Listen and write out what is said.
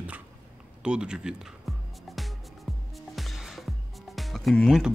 Todo de vidro. Ela tem muito